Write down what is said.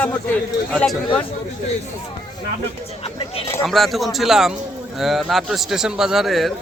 আচ্ছা, আমরা এতক্ষণ ছিলাম নাটোর স্টেশন বাজারের।